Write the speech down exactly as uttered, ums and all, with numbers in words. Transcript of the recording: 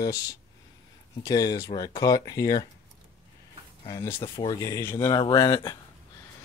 This. Okay, this is where I cut here. And this is the four gauge. And then I ran it.